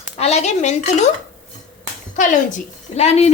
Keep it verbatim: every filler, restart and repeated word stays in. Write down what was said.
అలాగే మెంతులు, కలోంజి. ఇలా నేను.